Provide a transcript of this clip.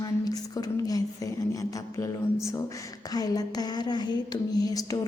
छान मिक्स करून घ्यायचं आहे आणि आता आपलं लोणचं खायला तयार आहे. तुम्ही हे स्टोअर.